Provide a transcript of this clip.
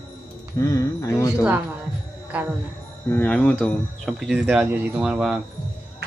আমিও তো। শুধু আমার, কারণ না। আমিও তো সব কিছু দিতে রাজি আছি তোমার বা।